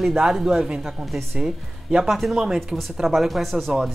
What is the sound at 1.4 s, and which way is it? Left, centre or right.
Speech, centre.